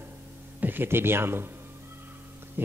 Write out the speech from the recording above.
perché temiamo.